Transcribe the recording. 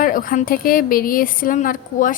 ওখান থেকে বেরিয়ে এসেছিলাম আর কুয়াশা।